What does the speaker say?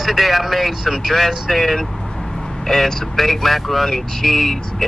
Yesterday I made some dressing and some baked macaroni and cheese.